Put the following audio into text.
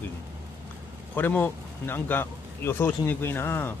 これもなんか予想しにくいな。